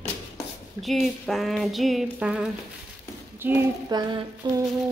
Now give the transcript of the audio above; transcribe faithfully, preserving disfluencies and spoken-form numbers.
Du pain, du pain, du pain. On